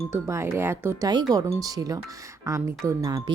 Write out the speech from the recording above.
কিন্তু বাইরে এতটাই গরম ছিল, আমি তো নাবি।